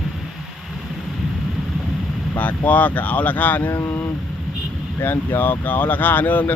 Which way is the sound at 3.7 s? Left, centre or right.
Left.